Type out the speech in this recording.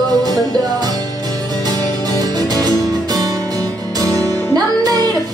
Open door. And I made a